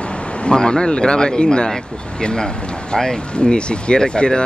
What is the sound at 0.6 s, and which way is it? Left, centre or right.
Speech, centre.